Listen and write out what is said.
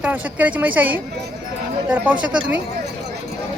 मित्रांनो, शेतकऱ्याची म्हैस आहे ही. तर पाहू शकता तुम्ही.